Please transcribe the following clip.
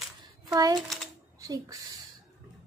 5, 6.